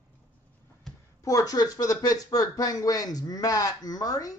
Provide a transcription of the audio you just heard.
Portraits for the Pittsburgh Penguins, Matt Murray.